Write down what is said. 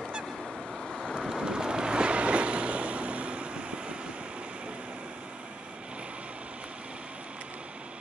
(no speech)